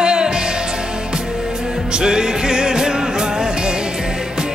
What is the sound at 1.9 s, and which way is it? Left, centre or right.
Music, centre.